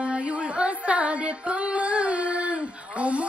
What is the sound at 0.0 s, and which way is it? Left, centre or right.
Music, right.